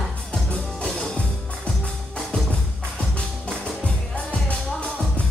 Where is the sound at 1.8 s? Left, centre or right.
Centre.